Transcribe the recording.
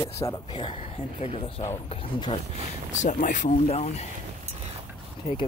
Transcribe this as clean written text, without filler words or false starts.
Get set up here and figure this out, because I'm trying to set my phone down, take it.